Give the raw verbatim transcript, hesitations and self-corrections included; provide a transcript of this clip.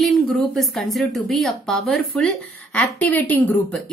Group is considered to be a powerful activating group.